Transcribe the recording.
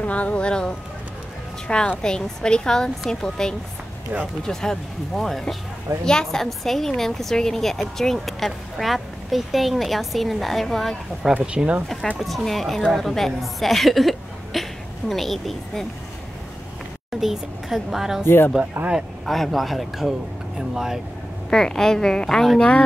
From all the little trial things. What do you call them? Sample things. Yeah, we just had lunch. Right? Yes, I'm saving them because we're going to get a drink, a frappe thing that you all seen in the other vlog. A frappuccino? A frappuccino in a little bit. So I'm going to eat these then. These Coke bottles. Yeah, but I have not had a Coke in like forever. I know.